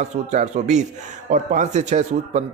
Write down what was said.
सूत 420 और 5 से 6 सूत।